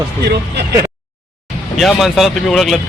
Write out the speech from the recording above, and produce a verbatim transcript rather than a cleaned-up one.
या माणसाला तुम्ही ओळखलात?